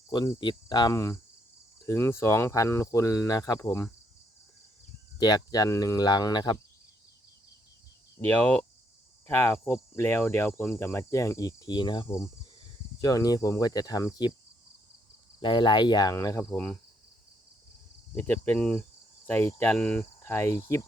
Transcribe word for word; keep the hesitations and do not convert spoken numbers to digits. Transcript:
คนติดตาม ถึง สองพัน คนนะครับผม แจกจันหนึ่งหลังนะครับ เดี๋ยว ถ้าครบแล้วเดี๋ยวผมจะมาแจ้งอีกทีนะครับผม ช่วงนี้ผมก็จะทำคลิป หลายๆอย่างนะครับผม นี่จะเป็นใส่จันถ่ายคลิป